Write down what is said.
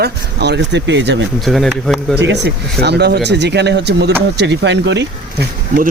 আমার কাছ থেকে পেয়ে যাবেন। যেখানে রিফাইন করে। ঠিক আছে, আমরা হচ্ছে যেখানে হচ্ছে মধুটা হচ্ছে রিফাইন করি, মধু।